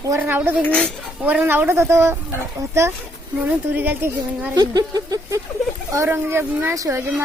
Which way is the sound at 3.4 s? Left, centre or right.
Right.